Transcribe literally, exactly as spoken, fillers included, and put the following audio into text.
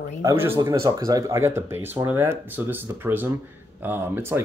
I was just looking this up because I, I got the base one of that. So this is the Prism. Um, it's like